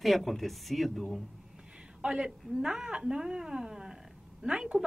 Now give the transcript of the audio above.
Tem acontecido? Olha, na incubação.